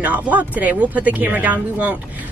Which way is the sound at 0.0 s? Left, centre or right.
Centre.